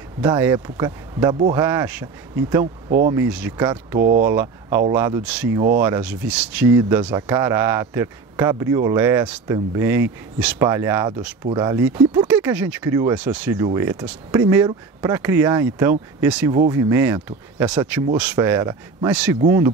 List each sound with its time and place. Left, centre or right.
0.2 s speech: centre
2.6 s speech: right
3.1 s speech: centre